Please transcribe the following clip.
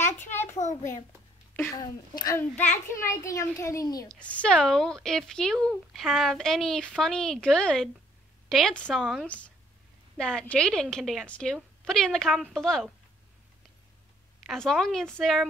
Back to my program. I'm back to my thing I'm telling you. So, if you have any funny, good dance songs that Jaydyn can dance to, put it in the comment below. As long as they're